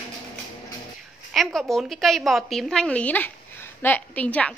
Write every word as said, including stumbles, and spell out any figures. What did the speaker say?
Em có bốn cái cây bò tím thanh lý này. Đấy, tình trạng.